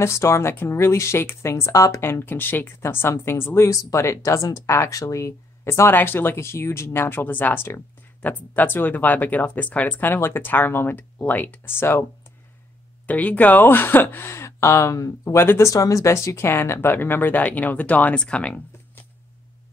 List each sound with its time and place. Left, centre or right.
0.0 s speech: left
2.0 s speech: left
13.0 s speech: left
15.3 s speech: left
15.7 s speech: left; by 18.6 s centre